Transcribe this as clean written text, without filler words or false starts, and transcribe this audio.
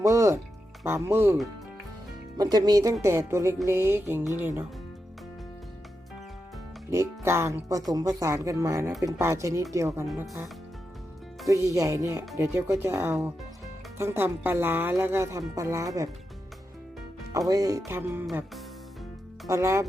มืดปลามืด มันจะมีตั้งแต่ตัวเล็กๆอย่างนี้เลยเนาะ เล็กกลางผสมผสานกันมานะ เป็นปลาชนิดเดียวกันนะคะ ตัวใหญ่ๆเนี่ย เดี๋ยวเจ้าก็จะเอา ทั้งทำปลาร้าแล้วก็ทำปลาร้าแบบ เอาไว้ทำแบบ ปลาร้า